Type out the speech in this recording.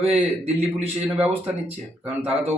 Delhi police সেই জন্য ব্যবস্থা নিচ্ছে, কারণ তারা তো।